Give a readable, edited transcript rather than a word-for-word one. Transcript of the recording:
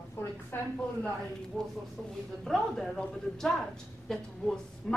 For example, I was also with the brother of the judge that was